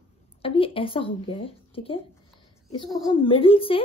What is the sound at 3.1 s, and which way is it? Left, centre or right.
Speech, centre.